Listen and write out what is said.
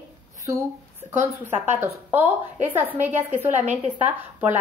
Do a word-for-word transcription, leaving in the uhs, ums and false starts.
su, con sus zapatos, o esas medias que solamente está por la